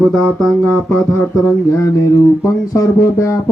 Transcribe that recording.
দাতাং আপদহর্তারং জ্ঞানরূপং সর্বব্যাপকং।